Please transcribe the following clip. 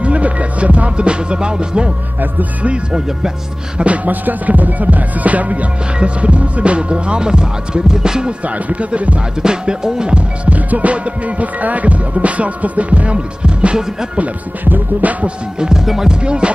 Limitless, your time to live is about as long as the sleeves on your vest. I take my stress, convert it to mass hysteria, thus producing lyrical homicides, many suicides, because they decide to take their own lives to avoid the pain plus agony of themselves plus their families. I'm causing epilepsy, lyrical leprosy, injecting my skills.